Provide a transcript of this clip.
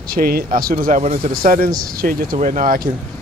Change as soon as I went into the settings, change it to where now I can